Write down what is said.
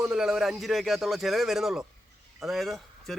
ഒരു 5 രൂപയ്ക്കകത്തുള്ള ചിലവേ വരുന്നുള്ളൂ. അതായത് ചെറിയ.